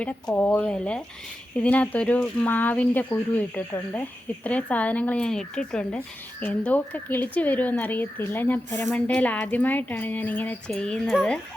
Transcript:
ഇവിടെ കോവൽ, ഇതിനകത്തൊരു മാവിന്റെ കുരു ഇട്ടിട്ടുണ്ട്. ഇത്രയും സാധനങ്ങൾ ഞാൻ ഇട്ടിട്ടുണ്ട്. എന്തൊക്കെ കിളിച്ച് വരുമെന്നറിയത്തില്ല. ഞാൻ പെരമണ്ടയിൽ ആദ്യമായിട്ടാണ് ഞാനിങ്ങനെ ചെയ്യുന്നത്.